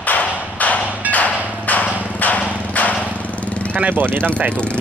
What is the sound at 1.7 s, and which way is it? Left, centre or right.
Vehicle, left.